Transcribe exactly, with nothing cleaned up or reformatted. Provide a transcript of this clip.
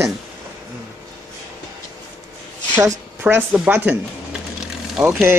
Press press the button. Okay.